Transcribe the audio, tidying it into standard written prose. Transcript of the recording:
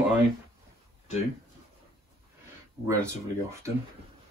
I do relatively often.